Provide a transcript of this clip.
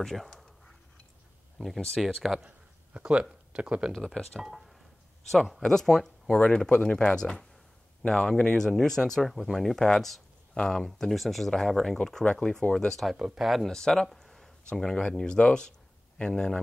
You. And you can see it's got a clip to clip into the piston. So at this point, we're ready to put the new pads in. Now I'm going to use a new sensor with my new pads. The new sensors that I have are angled correctly for this type of pad and this setup. So I'm going to go ahead and use those. And then I'm